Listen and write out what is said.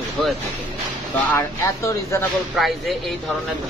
হয়ে থাকে। তো আর এত রিজনেবল প্রাইসে এই ধরনের।